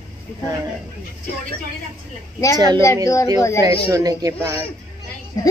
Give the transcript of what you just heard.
हाँ चलो मिलती हूँ फ्रेश होने के बाद।